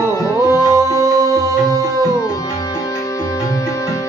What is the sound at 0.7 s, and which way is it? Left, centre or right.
Music, right.